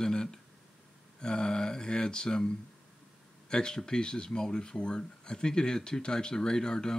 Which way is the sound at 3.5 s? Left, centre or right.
Centre.